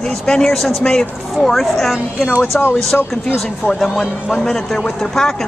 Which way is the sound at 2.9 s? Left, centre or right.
Left.